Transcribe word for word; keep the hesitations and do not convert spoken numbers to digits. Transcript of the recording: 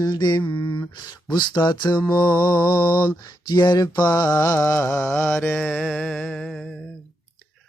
Vustatım ol ciğerpare.